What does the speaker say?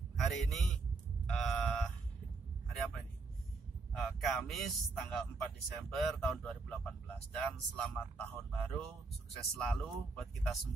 Hari ini hari apa ini? Kamis tanggal 4 Desember tahun 2018, dan selamat tahun baru, sukses selalu buat kita semua.